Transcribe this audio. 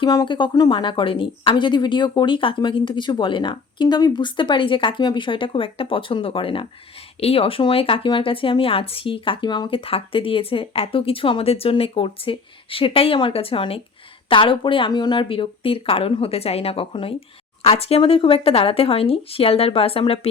কাকিমা আমাকে কখনো মানা করেনি। আমি যদি ভিডিও করি কাকিমা কিন্তু কিছু বলে না, কিন্তু আমি বুঝতে পারি যে কাকিমা বিষয়টা খুব একটা পছন্দ করে না। এই অসময়ে কাকিমার কাছে আমি আছি, কাকিমা আমাকে থাকতে দিয়েছে, এত কিছু আমাদের জন্যে করছে, সেটাই আমার কাছে অনেক। তার উপরে আমি ওনার বিরক্তির কারণ হতে চাই না কখনোই। আজকে আমাদের খুব একটা দাঁড়াতে হয়নি, শিয়ালদার বাস আমরা পেয়ে।